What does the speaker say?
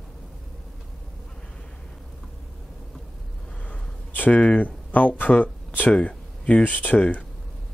To output 2, use 2.